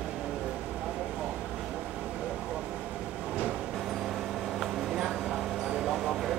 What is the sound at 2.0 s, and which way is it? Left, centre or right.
Vehicle, right.